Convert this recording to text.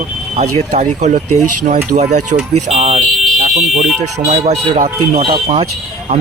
আজকের তারিখ হলো 23/9/2024, আর এখন ঘড়িতে সময় বাজলো রাত্রি 9টা 5। আমি।